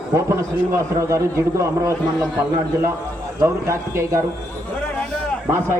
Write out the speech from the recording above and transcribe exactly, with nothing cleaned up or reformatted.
గోపన శ్రీనివాసరావు గారు, జిడుగు, అమరావతి మండలం, పల్నాడు జిల్లా. గౌరి కార్తికేయ గారు, మాసాయి.